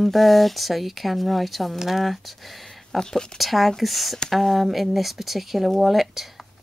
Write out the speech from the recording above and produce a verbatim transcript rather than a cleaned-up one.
Numbered, so you can write on that. I've put tags um, in this particular wallet.